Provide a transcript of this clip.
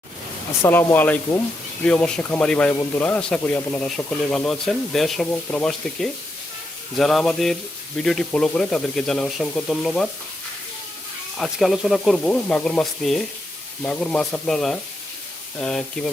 আসসালামু আলাইকুম প্রিয় মৎস্য খামারি ভাই বন্ধুরা, আশা করি আপনারা সকলে ভালো আছেন। দেশ এবং প্রবাস থেকে যারা আমাদের ভিডিওটি ফলো করে তাদেরকে জানাই অসংখ্য ধন্যবাদ। আজকে আলোচনা করব মাগুর মাছ নিয়ে। মাগুর মাছ আপনারা কীভাবে